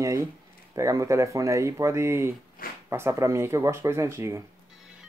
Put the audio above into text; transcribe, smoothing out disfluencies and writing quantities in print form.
Aí, pegar meu telefone aí, pode passar pra mim aí que eu gosto de coisa antiga.